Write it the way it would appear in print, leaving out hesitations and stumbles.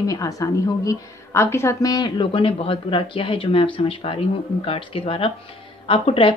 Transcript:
में आसानी होगी। आपके साथ में लोगों ने बहुत बुरा किया है, जो मैं अब समझ पा रही हूँ उन कार्ड्स के द्वारा। आपको ट्रैप।